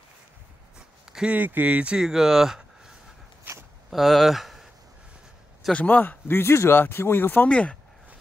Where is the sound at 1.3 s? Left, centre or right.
Right.